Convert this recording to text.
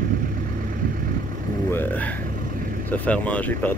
Ou se faire manger par